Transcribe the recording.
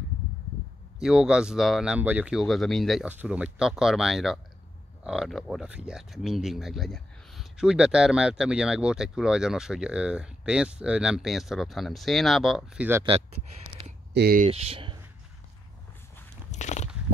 Jó gazda, nem vagyok jó gazda, mindegy, azt tudom, hogy takarmányra arra odafigyeltem, mindig meg legyen. És úgy betermeltem, ugye meg volt egy tulajdonos, hogy pénzt, nem pénzt adott, hanem szénába fizetett, és